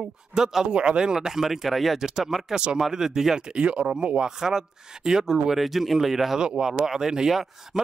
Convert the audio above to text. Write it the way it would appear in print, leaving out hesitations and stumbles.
Dad adugu codayn la dhex marin kara ayaa jirta. Marka Soomaalida deegaanka iyo Oromo waa khalad iyo dhul wareejin in la yidhaahdo waa loo codaynhayaa.